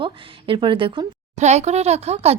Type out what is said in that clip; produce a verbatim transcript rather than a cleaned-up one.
এরপরে দেখুন, ফ্রাই করে রাখা কাজু।